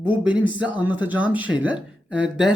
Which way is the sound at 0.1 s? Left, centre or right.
Centre.